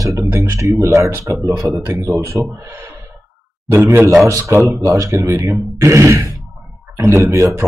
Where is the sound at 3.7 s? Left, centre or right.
Right.